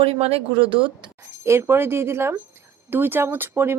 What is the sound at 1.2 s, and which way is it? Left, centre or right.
Speech, right.